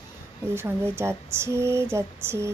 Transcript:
এই সঞ্জয় যাচ্ছে যাচ্ছে।